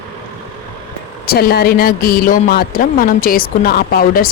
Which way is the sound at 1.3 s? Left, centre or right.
Left.